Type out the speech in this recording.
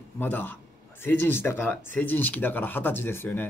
まだ成人式だから20歳ですよね。